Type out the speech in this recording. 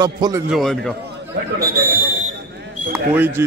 Full enjoy इनका। कोई चीज।